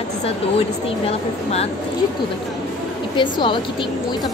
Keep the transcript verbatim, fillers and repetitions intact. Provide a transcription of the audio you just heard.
Aromatizadores, tem vela perfumada, tem de tudo aqui. E pessoal, aqui tem muita